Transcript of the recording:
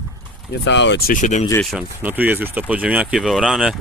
Niecałe 3,70. No tu jest już to podziemiaki wyorane.